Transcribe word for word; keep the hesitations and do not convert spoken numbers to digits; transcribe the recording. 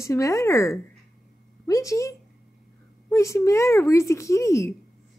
What's the matter? Midgie? What's the matter? Where's the kitty?